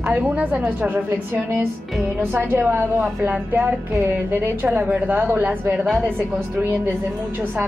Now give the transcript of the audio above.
Algunas de nuestras reflexiones nos han llevado a plantear que el derecho a la verdad o las verdades se construyen desde muchos